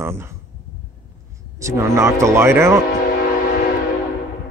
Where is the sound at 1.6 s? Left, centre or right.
Centre.